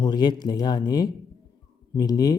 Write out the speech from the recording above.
Cumhuriyetle yani Milli.